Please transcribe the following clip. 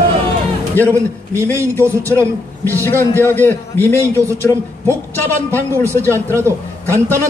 여러분, 미메인 교수처럼, 미시간 대학의 미메인 교수처럼 복잡한 방법을 쓰지 않더라도 간단한